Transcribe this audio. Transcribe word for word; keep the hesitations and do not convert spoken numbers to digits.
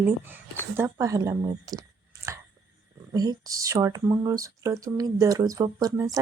सुद्धा पाहायला मिळतील. हे शॉर्ट मंगळसूत्र तुम्ही दररोज वापरण्यासाठी.